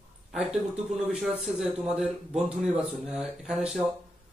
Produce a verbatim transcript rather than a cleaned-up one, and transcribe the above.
আরেকটা গুরুত্বপূর্ণ বিষয় হচ্ছে যে তোমাদের বন্ধু নির্বাচন। এখানে এসে।